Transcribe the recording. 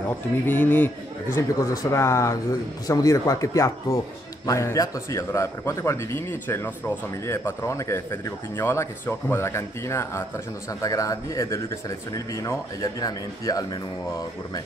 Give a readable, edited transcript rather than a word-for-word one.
Ottimi vini, ad esempio cosa sarà, possiamo dire qualche piatto? Ma il piatto sì, allora per quanto riguarda i vini c'è il nostro sommelier e patron che è Federico Chignola, che si occupa della cantina a 360 gradi ed è lui che seleziona il vino e gli abbinamenti al menù gourmet.